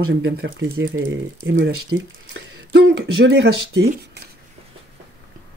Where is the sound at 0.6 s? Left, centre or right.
Right.